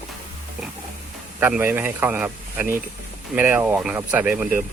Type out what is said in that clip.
ผม กั้นไว้ไม่ให้เข้านะครับ อันนี้ไม่ได้เอาออกนะครับ ใส่ไว้เหมือนเดิม